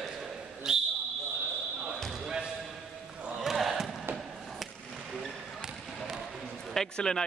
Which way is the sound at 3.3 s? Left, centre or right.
Centre.